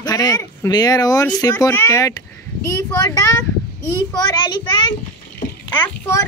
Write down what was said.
अरे bear और C for cat, D for duck, E for elephant, F for।